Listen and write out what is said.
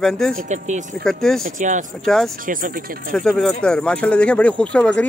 35 31 31 50 50 675। 675। माशाल्लाह देखें बड़ी खूबसूरत बकरी।